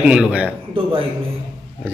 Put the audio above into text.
में लोग आया? दो बाइक में।